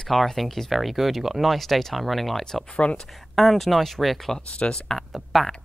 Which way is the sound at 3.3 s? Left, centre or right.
Centre.